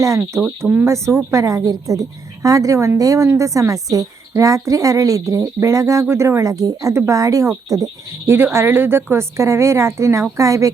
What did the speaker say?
ಅಂತೂ ತುಂಬ ಸೂಪರ್ ಆಗಿರ್ತದೆ. ಆದರೆ ಒಂದೇ ಒಂದು ಸಮಸ್ಯೆ, ರಾತ್ರಿ ಅರಳಿದರೆ ಬೆಳಗಾಗುವುದರ ಒಳಗೆ ಅದು ಬಾಡಿ ಹೋಗ್ತದೆ. ಇದು ಅರಳುವುದಕ್ಕೋಸ್ಕರವೇ ರಾತ್ರಿ ನಾವು ಕಾಯಬೇಕು.